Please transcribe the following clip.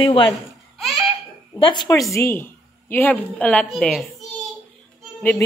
You want? That's for Z. You have a lot there. Maybe.